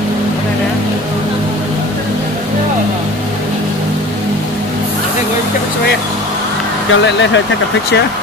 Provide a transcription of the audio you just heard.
Đây nè. Okay, go take a picture here. Go let her take a picture.